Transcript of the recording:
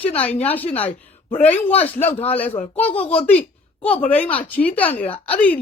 8နာရီည8နာရီ brain wash လုပ်ထားလဲဆိုတော့ကိုကိုကိုသိကို brain မှာချီးတက်နေတာအဲ့ဒီ။